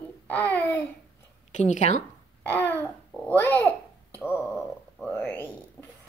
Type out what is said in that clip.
Can you count? 1, 2, 3.